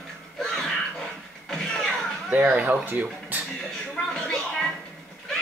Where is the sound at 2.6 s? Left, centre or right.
Right.